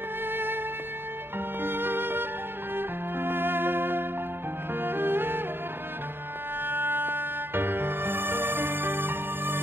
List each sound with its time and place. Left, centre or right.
0.3 s music: right
1.6 s music: right
6.6 s music: right